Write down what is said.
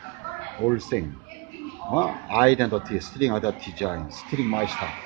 All thing. Identity, string identity design, string my star.